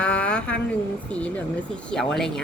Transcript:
ข้างหนึ่งสีเหลืองหรือสีเขียวอะไรเงี้ย